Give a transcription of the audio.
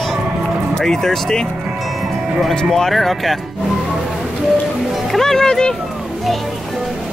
Are you thirsty? You want some water? Okay. Come on, Rosie.